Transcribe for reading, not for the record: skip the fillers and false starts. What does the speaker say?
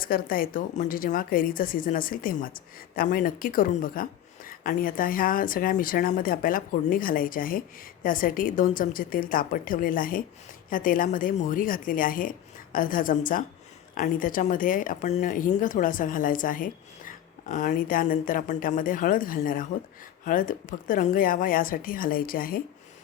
करता येतो, म्हणजे जेव्हा कैरीचा सीझन असेल तेव्हाच. त्यामुळे नक्की करून बघा. आणि आता ह्या सगळ्या मिश्रणामध्ये आपल्याला फोडणी घालायची आहे. त्यासाठी 2 चमचे तेल तापत ठेवलेलं आहे. ह्या तेलामध्ये मोहरी घातलेली आहे अर्धा चमचा आणि त्याच्यामध्ये आपण हिंग थोडासा घालायचा आहे आणि त्यानंतर आपण त्यामध्ये हळद घालणार आहोत. हळद फक्त रंग यावा यासाठी घालायची आहे.